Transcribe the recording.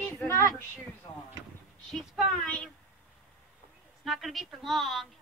She's not. Her shoes on. She's fine. It's not going to be for long.